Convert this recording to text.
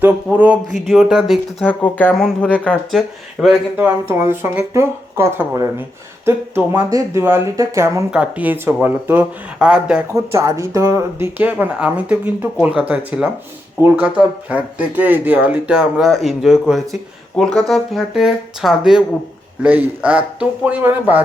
তো পুরো ভিডিওটা দেখতে থাকো কেমন ধরে কাটছে। এবারে কিন্তু আমি তোমাদের সঙ্গে একটু কথা বলে নিই। তো তোমাদের দিওয়ালিটা কেমন কাটিয়েছো বলো তো? আর দেখো চারিদিকে, মানে আমি তো কিন্তু কলকাতায় ছিলাম, কলকাতার ফ্ল্যাট থেকে এই দেওয়ালিটা আমরা এনজয় করেছি। কলকাতার ফ্ল্যাটের ছাদে উঠলেই এত পরিমাণে।